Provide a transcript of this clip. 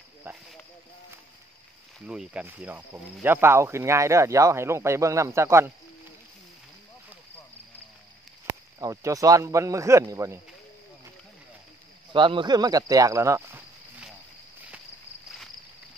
ไป ลุยกันพี่น้องผม อย่าฟ้าวเอาขึ้นง่ายเด้อ เดี๋ยวให้ลงไปเบิ่งน้ำซะก่อน เอา เจ้าซ้อนบนมื้อคืนนี่บ่นี่ ซ้อนมื้อคืนมันก็แตกแล้วเนาะ